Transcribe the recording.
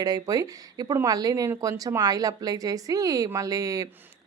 వేడైపోయి ఇప్పుడు మళ్ళీ నేను కొంచెం ఆయిల్ అప్లై చేసి మళ్ళీ.